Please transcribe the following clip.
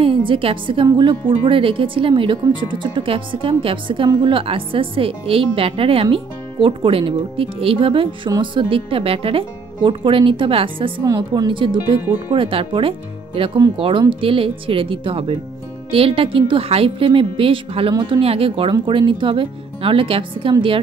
যে ক্যাপসিকামগুলো পূর্বরে রেখেছিলাম এরকম ছোটো ছোটো ক্যাপসিকামগুলো আস্তে আস্তে এই ব্যাটারে আমি কোট করে নেব। ঠিক এইভাবে সমস্ত দিকটা ব্যাটারে কোট করে নিতে হবে আস্তে আস্তে, এবং ওপর নিচে দুটোই কোট করে তারপরে এরকম গরম তেলে ছেড়ে দিতে হবে। তেলটা কিন্তু হাই ফ্লেমে বেশ ভালো মতনই আগে গরম করে নিতে হবে, নাহলে ক্যাপসিকাম দেওয়ার